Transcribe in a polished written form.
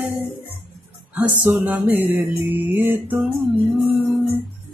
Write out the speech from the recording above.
हंसो ना मेरे लिए तुम।